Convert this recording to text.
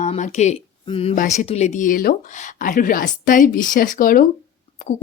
আমাকে বাসে তুলে দিয়ে এলো। আর রাস্তায় বিশ্বাস করো, কুকুর।